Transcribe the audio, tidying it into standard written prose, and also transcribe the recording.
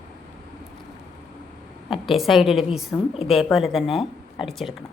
മറ്റേ സൈഡിലെ പീസും ഇതേപോലെ തന്നെ അടിച്ചെടുക്കണം.